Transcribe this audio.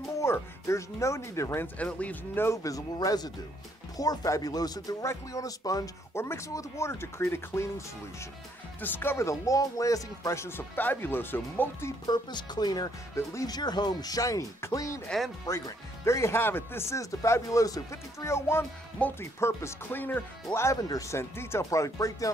More. There's no need to rinse and it leaves no visible residue. Pour Fabuloso directly on a sponge or mix it with water to create a cleaning solution. Discover the long-lasting freshness of Fabuloso Multi-Purpose Cleaner that leaves your home shiny, clean, and fragrant. There you have it. This is the Fabuloso 5301 Multi-Purpose Cleaner Lavender Scent Detail Product Breakdown.